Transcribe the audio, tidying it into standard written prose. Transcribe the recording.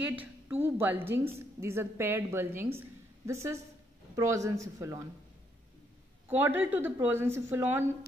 Two bulgings, these are paired bulgings. This is prosencephalon. Caudal to the prosencephalon,